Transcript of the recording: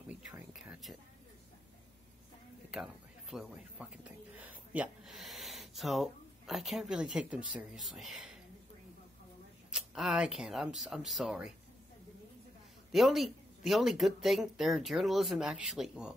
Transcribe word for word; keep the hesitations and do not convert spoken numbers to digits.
Let me try and catch it. It got away, flew away, fucking thing. Yeah. So, I can't really take them seriously. I can't. I'm, I'm sorry. The only, the only good thing their journalism actually, well,